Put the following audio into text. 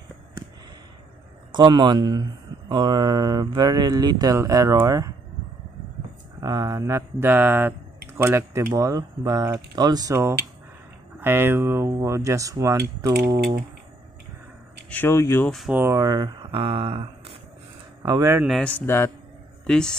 common or very little error, not that collectible, but also I will just want to show you for awareness that this